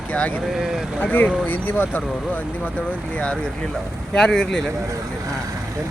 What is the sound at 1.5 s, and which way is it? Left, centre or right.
Speech, left.